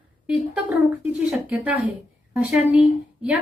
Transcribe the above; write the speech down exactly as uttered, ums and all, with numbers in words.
पित्त प्रवृत्तीची शक्यता आहे अशांनी या.